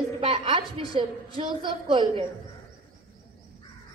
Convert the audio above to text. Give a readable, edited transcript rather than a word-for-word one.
By Archbishop Joseph Colgan.